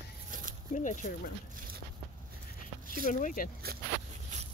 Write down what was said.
Midnight turned around. She ran away again.